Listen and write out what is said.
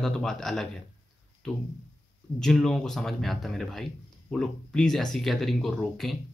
तो बात अलग है। तो जिन लोगों को समझ में आता है मेरे भाई, वो लोग प्लीज़ ऐसी गैदरिंग को रोकें।